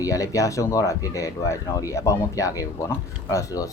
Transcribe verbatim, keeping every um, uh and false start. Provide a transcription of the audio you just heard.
ကလည်းပြာရှုံးသွားတာဖြစ်တဲ့အတွက်ကျွန်တော်ဒီအပေါင်းမပြခဲ့ဘူးပေါ့နော်အဲ့တော့ဆိုတော့။